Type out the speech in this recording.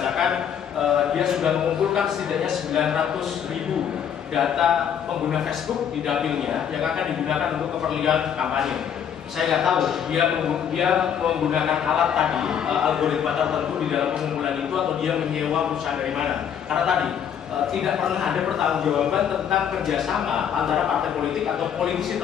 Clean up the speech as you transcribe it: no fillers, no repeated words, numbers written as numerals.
Misalkan dia sudah mengumpulkan setidaknya 900.000 data pengguna Facebook di dapilnya yang akan digunakan untuk keperluan kampanye. Saya nggak tahu dia menggunakan alat tadi, algoritma tertentu di dalam pengumpulan itu, atau dia menyewa perusahaan dari mana. Karena tadi tidak pernah ada pertanggungjawaban tentang kerjasama antara partai politik atau politisi.